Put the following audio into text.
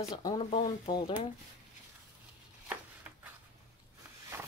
Own a bone folder.